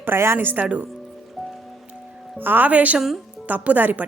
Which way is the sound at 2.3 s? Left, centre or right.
Right.